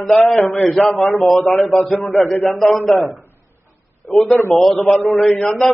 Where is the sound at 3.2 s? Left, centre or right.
Left.